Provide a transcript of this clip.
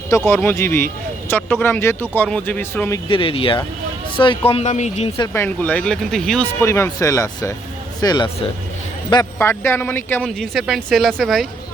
তো কর্মজীবী, চট্টগ্রাম যেহেতু কর্মজীবী শ্রমিকদের এরিয়া, সো এই কম দামি জিন্সের প্যান্টগুলো এগুলো কিন্তু হিউজ পরিমাণ সেল আছে। বা পার ডে আনুমানিক কেমন জিন্সের প্যান্ট সেল আছে ভাই?